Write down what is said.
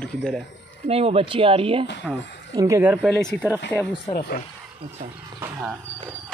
किधर है? नहीं, वो बच्ची आ रही है। हाँ। इनके घर पहले इसी तरफ थे, अब उस तरफ है। अच्छा। हाँ।